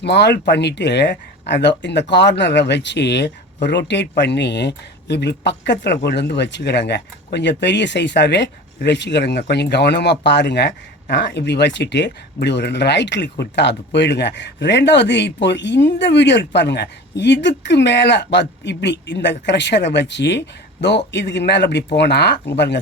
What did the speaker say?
Small பண்ணிவிட்டு இந்த கார்னரை வச்சு ரொட்டேட் பண்ணி இப்படி பக்கத்தில் கொண்டு வந்து வச்சுக்கிறாங்க. கொஞ்சம் பெரிய சைஸாகவே வச்சுக்கிறேங்க. கொஞ்சம் கவனமாக பாருங்கள். இப்படி வச்சுட்டு இப்படி ஒரு ரைட் கிளிக் கொடுத்தா அது போயிடுங்க. ரெண்டாவது இப்போது இந்த வீடியோ இருக்கு பாருங்கள், இதுக்கு மேலே இப்படி இந்த க்ரஷரை வச்சு தோ இதுக்கு மேலே இப்படி போனால் இங்கே பாருங்கள்.